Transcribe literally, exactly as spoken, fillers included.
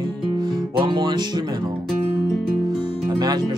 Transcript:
One more instrumental. Imagine there's